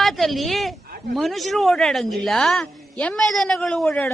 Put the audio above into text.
ಅಲ್ಲಿ ಮನುಷ್ಯರು ಓಡಾಡಂಗಿಲ್ಲ, ಎಮ್ಮೆ ದನಗಳು ಓಡಾಡ.